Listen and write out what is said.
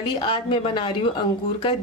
आज मैं बना रही हूँ अंगूर का।